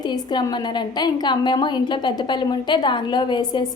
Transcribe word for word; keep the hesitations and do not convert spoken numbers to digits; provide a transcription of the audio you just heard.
తీసుకురమ్మన్నారంట. ఇంకా అమ్మేమో ఇంట్లో పెద్ద పళ్ళెం ఉంటే దానిలో వేసేసి.